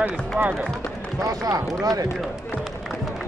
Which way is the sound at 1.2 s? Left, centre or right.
Right.